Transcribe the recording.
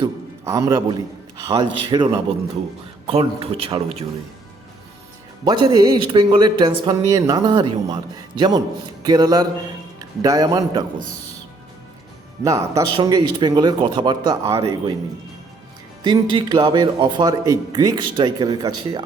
আমরা বলি, হাল ছেড়ো না বন্ধু, কণ্ঠ ছাড়ো জোরে। বাজারে ইস্টবেঙ্গলের ট্রান্সফার নিয়ে নানা রিউমার, যেমন কেরালার ডায়ামান্টাকোস। না, তার সঙ্গে ইস্টবেঙ্গলের কথাবার্তা আর এগোয়নি। তিনটি ক্লাবের অফার এই গ্রিক স্ট্রাইকারের কাছে।